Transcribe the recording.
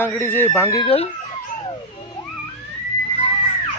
આંગળી છે એ ભાંગી ગઈ.